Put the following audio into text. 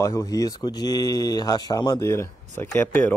Corre o risco de rachar a madeira. Isso aqui é peró.